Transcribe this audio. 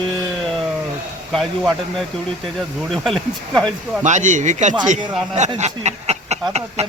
काळजी वाटत नाही तेवढी त्याच्या जोडीवाल्यांची काळजी वाटते. माझी, विकासची. मागे राहणाऱ्यांची. आता.